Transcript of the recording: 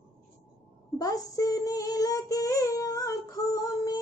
बसने लगे आँखों में।